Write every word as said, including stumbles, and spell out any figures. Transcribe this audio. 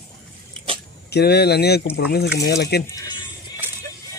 ¿Quiere ver el anillo de compromiso que me dio la Kenny?